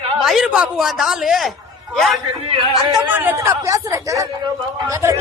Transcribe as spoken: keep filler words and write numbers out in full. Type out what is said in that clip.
மயிர் பாபு அந்த ஆளு. ஏன் அந்தமான்ல இருந்து நான் பேசுறேங்க. எங்களுக்கு.